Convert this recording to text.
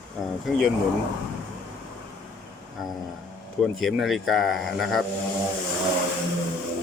เครื่องยนต์หมุน ทวนเข็มนาฬิกานะครับ